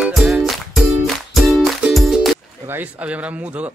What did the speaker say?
तो गाइस अभी हमारा मुंह धो।